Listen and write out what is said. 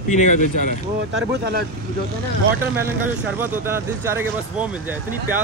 पीने का दिल चाह रहा है। वो तरबूज वाला जो होता है ना, वाटरमेलन का जो शरबत होता है ना, दिल चाह रहा है कि बस वो मिल जाए। इतनी प्यास।